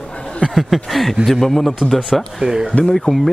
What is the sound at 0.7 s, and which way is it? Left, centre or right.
Speech, centre.